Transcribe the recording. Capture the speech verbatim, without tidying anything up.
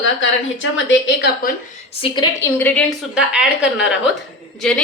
कारण ह्याच्यामध्ये एक आपण सिक्रेट इन्ग्रेडियंट सुद्धा ॲड करणार आहोत, जेणे.